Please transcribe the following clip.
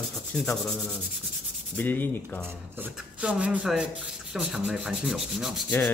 겹친다 그러면은 밀리니까. 그러니까 특정 행사에 특정 장르에 관심이 없으면 예.